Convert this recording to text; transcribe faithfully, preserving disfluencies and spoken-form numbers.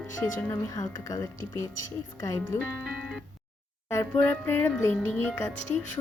সেজন্য আমি হালকা কালারটি পেয়েছি, স্কাই ব্লু। তারপর আপনারা ব্লেন্ডিংয়ের কাজটি।